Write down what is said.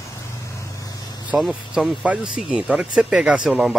Só me faz o seguinte, a hora que você pegar seu lambari.